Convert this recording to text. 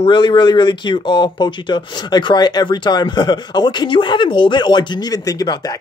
Really, really, really cute. Oh, Pochita. I cry every time. I want, can you have him hold it? Oh, I didn't even think about that.